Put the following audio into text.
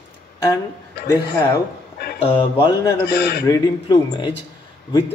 And they have a vulnerable breeding plumage with